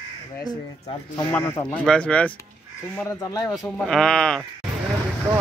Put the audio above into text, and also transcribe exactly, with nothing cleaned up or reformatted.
वैसे चल सोमवार में चलना है। बस बस सोमवार में चलना है, सोमवार। हाँ।